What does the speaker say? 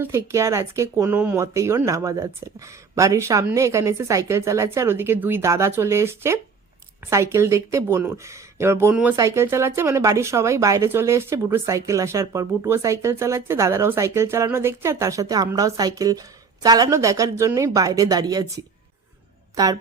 থেকে আর আজকে কোনো মতেই ওর নামা যাচ্ছে না। বাড়ির সামনে এখানে এসে সাইকেল চালাচ্ছে, আর ওদিকে দুই দাদা চলে এসছে সাইকেল দেখতে বনুর। এবার বনুও সাইকেল চালাচ্ছে, মানে বাড়ির সবাই বাইরে চলে এসছে বুটুর সাইকেল আসার পর। বুটুও সাইকেল চালাচ্ছে, দাদারাও সাইকেল চালানো দেখছে, আর তার সাথে আমরাও সাইকেল চালানো দেখার জন্যই বাইরে দাঁড়িয়ে আছি।